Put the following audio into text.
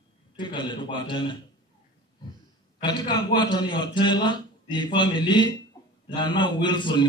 Twĩkale tũkwatene. Katika ngwatanĩo tela yĩ family ya Nau Wilson.